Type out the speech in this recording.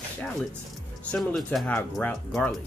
Shallots, similar to how garlic